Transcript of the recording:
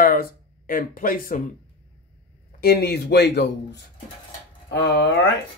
And place them in these Wagos. All right.